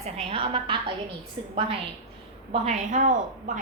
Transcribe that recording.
จะให้เฮาเอามาปักไว้อยู่นี่ ซึ่งบ่ให้เฮาบ่ให